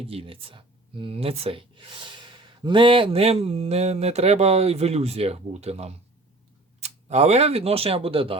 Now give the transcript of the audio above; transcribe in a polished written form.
Дінеться. Не цей. Не треба в ілюзіях бути нам. Але відношення буде, да.